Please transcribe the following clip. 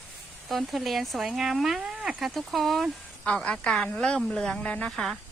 ต้นทุเรียนสวยงามมากค่ะทุกคน ออกอาการเริ่มเหลืองแล้วนะคะ